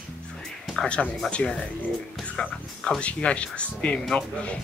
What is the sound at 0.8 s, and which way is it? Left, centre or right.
A man's voice, centre.